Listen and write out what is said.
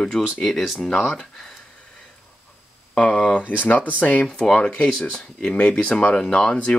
Joules, it is not. It's not the same for other cases. It may be some other non-zero.